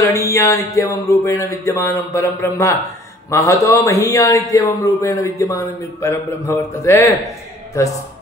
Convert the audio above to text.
रणीयानित्येवं रूपेण विद्यमानं परं ब्रह्म, महतो महीयानित्येवं रूपेण विद्यमानं यत् परं ब्रह्म वर्तते।